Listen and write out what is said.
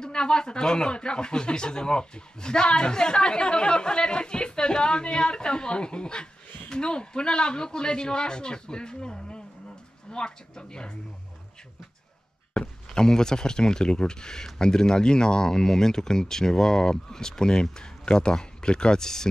Dumneavoastră, dați acolo treabă. Doamnă, A fost vise de noapte. Da, are dreptate că blocurile rezistă, Doamne iartă-mă. Nu, până la blocurile din orașul nostru. Deci nu acceptăm din asta. Nu, niciodată. Am învățat foarte multe lucruri. Adrenalina în momentul când cineva spune gata, plecați,